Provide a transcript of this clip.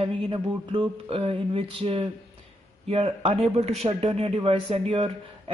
Having in a bootloop in which you are unable to shut down your device and your